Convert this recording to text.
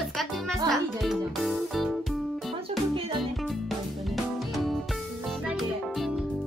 使ってみました。あ、いいじゃんいいじゃん。寒色系だね。割とね。涼しい系。